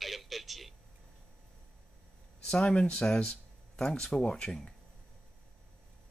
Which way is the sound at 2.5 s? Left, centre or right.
Left.